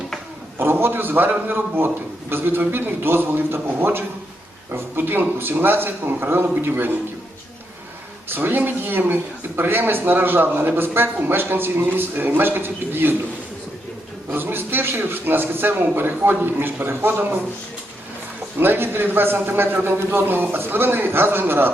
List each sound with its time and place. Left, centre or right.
0.6 s speech: right
8.3 s speech: right
14.3 s speech: right
18.6 s speech: right